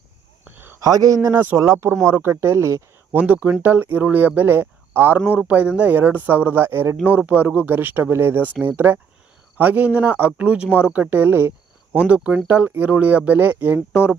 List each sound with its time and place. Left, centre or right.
0.8 s speech: right
1.3 s speech: right
1.5 s speech: right
2.0 s speech: right
3.1 s speech: right
5.5 s speech: right
11.9 s speech: right
13.7 s speech: centre